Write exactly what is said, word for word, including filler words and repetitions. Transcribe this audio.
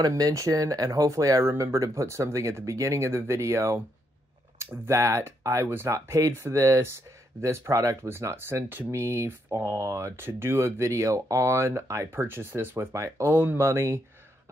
To mention, and hopefully I remember to put something at the beginning of the video, that I was not paid for this. This product was not sent to me uh, to do a video on. I purchased this with my own money.